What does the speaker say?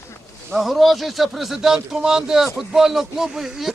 Нагороджується президент команди футбольного клубу.